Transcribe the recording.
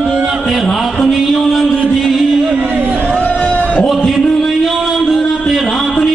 تے رات نہیں او لنگھدی، اوہ دن نہیں او لنگھدا تے رات نہیں۔